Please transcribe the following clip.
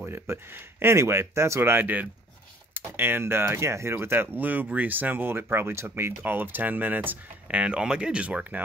It. But anyway, that's what I did. And yeah, hit it with that lube, reassembled. It probably took me all of 10 minutes, and all my gauges work now.